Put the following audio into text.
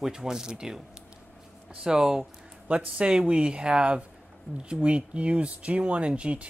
which ones we do. So let's say we use G1 and G2.